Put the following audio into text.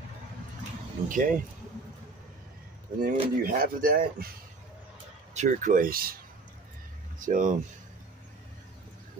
Okay. And then we're gonna do half of that turquoise. So.